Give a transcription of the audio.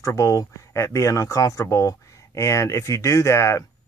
Comfortable at being uncomfortable. And if you do that,